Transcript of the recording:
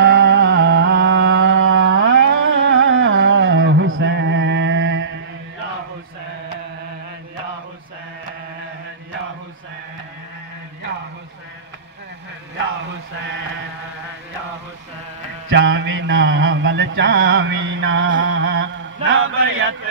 حسین۔ یا حسین، یا حسین، یا حسین، یا حسین، یا حسین، یا حسین۔ چاویں نہ ول چاویں نہ، نہ بیعت۔